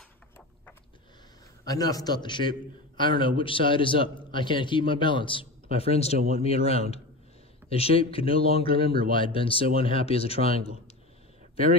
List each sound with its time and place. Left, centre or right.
1.7 s a man's voice: centre